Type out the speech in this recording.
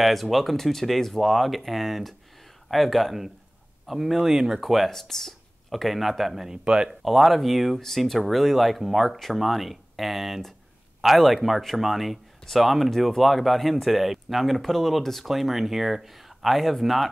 Guys, welcome to today's vlog, and I have gotten a million requests. Okay, not that many, but a lot of you seem to really like Mark Tremonti, and I like Mark Tremonti, so I'm gonna do a vlog about him today. Now I'm gonna put a little disclaimer in here. I have not